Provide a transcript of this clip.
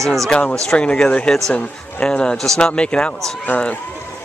Has gone with stringing together hits and just not making outs.